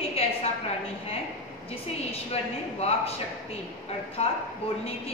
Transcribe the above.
एक ऐसा प्राणी है जिसे ईश्वर ने वाक शक्ति अर्थात बोलने की।